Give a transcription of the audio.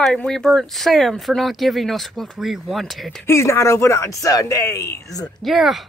We burnt Sam for not giving us what we wanted. He's not open on Sundays. Yeah.